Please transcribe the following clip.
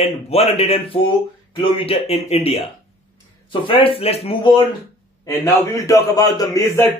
And 104 kilometer in India. So friends, let's move on, and now we will talk about the major